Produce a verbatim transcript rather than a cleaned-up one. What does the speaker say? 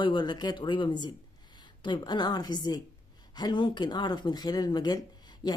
Y ولا كانت قريبة من Z؟ طيب أنا اعرف إزاي؟ هل ممكن اعرف من خلال المجال؟ يعني.